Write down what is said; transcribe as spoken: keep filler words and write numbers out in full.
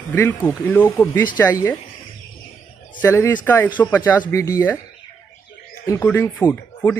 Grill cook, इन लोगों को बीस चाहिए। सैलरी इसका एक सौ पचास बी डी है, including food. Food.